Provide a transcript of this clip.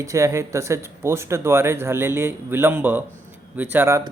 आहे. तसेच पोस्टद्वारे झालेले विलंब विचारात.